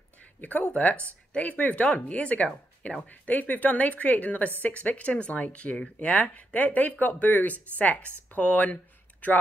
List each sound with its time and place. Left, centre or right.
0.4 s a woman's voice: left
3.0 s a woman's voice: left